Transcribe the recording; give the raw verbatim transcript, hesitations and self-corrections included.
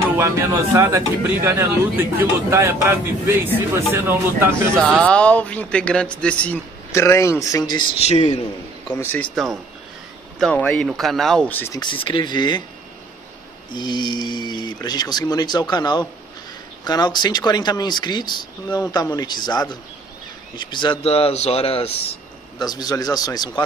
A menosada que briga não é luta e que lutar é pra viver. E se você não lutar pelo Salve, integrantes desse trem sem destino. Como vocês estão? Então, aí no canal, vocês têm que se inscrever. E pra gente conseguir monetizar o canal. O canal com cento e quarenta mil inscritos não tá monetizado. A gente precisa das horas das visualizações. São quatro.